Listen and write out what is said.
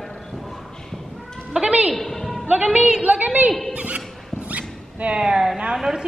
Look at me. Look at me. Look at me. There. Now notice.